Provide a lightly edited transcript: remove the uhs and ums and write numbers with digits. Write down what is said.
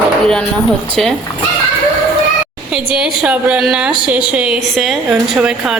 মুরগি রান্না হচ্ছে। এই যে সব রান্না শেষ হয়ে গেছে, এখন সবাই খাওয়া।